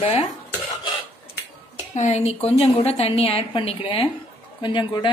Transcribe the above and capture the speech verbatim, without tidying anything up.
இனி கொஞ்சம் கூட தண்ணி ஆட் பண்ணிக்கிறேன். கொஞ்சம் கூட.